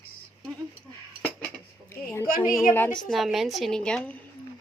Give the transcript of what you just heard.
Yan po yung lunch namin, sinigang.